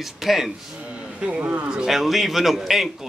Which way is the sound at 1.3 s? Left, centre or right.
Right.